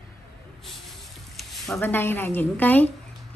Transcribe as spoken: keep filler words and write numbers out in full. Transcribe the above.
Và bên đây là những cái.